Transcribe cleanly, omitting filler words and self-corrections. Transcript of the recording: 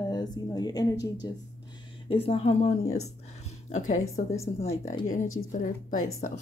You know, your energy just is not harmonious. Okay, so there's something like that. Your energy is better by itself.